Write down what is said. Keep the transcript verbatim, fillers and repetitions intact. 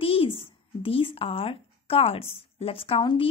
These? These are cars. Let's count these.